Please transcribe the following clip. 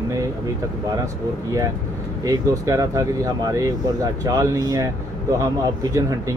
हमने अभी तक 12 स्कोर किया है। एक दोस्त कह रहा था कि जी हमारे ऊपर ज़्यादा चाल नहीं है तो हम अब पिजन हंटिंग।